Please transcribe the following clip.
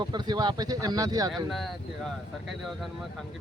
Doctor સેવા આપે છે એમનાથી આ થયું. એમના, હા, સરકારી દવાખાનામાં ખાનગી.